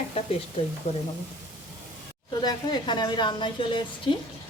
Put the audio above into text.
একটা পেস্ট তৈরি করে নেব। তো দেখো এখানে আমি রান্নায় চলে এসেছি।